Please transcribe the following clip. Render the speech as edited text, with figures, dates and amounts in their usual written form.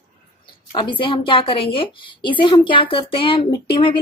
अब इसे हम क्या करेंगे, इसे हम क्या करते हैं, मिट्टी में भी।